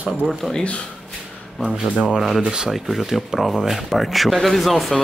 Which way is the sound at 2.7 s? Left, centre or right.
Centre.